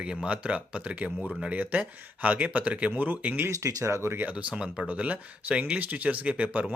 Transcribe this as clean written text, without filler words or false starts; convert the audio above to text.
ಮಾತ್ರ ಪತ್ರಿಕೆ 3 ನಡೆಯುತ್ತೆ. ಹಾಗೆ ಪತ್ರಿಕೆ 3 ಇಂಗ್ಲೀಷ್ ಟೀಚರ್ ಆಗೋರಿಗೆ ಅದು ಸಂಬಂಧಪಡೋದಿಲ್ಲ. So English ಟೀಚರ್ಸ್ಗೆ paper.